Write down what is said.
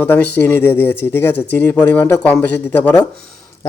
মতো আমি চিনি দিয়ে দিয়েছি, ঠিক আছে। চিনির পরিমাণটা কম বেশি দিতে পারো।